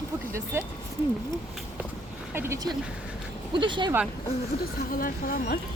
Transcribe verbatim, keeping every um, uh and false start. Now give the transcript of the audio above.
Fakültesi. Hadi geçelim. Burada şey var. Burada sahalar falan var.